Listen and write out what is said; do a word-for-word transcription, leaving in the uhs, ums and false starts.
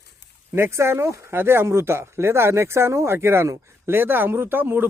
నెక్సాను అదే అమృత, లేదా నెక్సాను అకిరాను, లేదా అమృత మూడు.